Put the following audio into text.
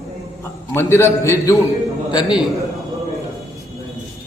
मंदिरात भेट देऊन त्यांनी.